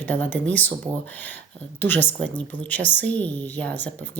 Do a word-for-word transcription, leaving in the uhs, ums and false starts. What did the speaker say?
Передала Денису, бо дуже складні були часи, і я запевняю.